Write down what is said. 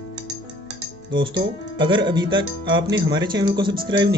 दोस्तों, अगर अभी तक आपने हमारे चैनल को सब्सक्राइब नहीं